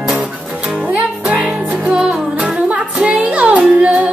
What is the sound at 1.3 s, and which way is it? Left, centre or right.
Music, centre.